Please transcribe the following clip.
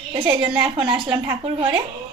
তো সেই জন্য এখন আসলাম ঠাকুর ঘরে।